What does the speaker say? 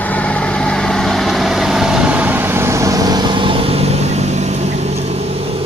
(no speech)